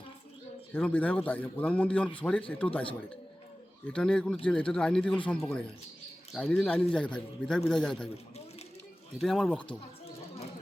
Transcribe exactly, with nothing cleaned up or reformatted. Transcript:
সেরকম বিধায়কও তাই, প্রধানমন্ত্রী যখন সবারই, এটাও তাই সবারই। এটা নিয়ে কোনো এটা রাজনীতির কোনো সম্পর্ক নেই এখানে। রাজনীতি রাজনীতি জায়গায় থাকবে, বিধায়ক বিধায়ক জায়গায় থাকবে, এটাই আমার বক্তব্য।